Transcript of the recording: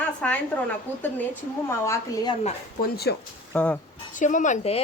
సాయంత్రం నా కూతుర్ని చిమ్ము మా వాకిలి అన్న కొంచెం చిమ్మమంటే.